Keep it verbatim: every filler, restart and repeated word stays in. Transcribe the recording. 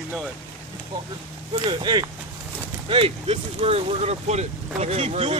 Know it. You fucker. Look at it. Hey, hey, this is where we're gonna put it for him I keep doing right here.